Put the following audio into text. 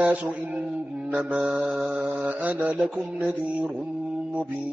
إنما أنا لكم نذير مبين.